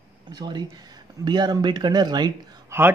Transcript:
Sorry, BR Ambedkar ने right heart.